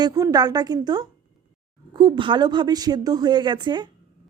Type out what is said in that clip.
দেখুন ডালটা কিন্তু খুব ভালোভাবে সেদ্ধ হয়ে গেছে।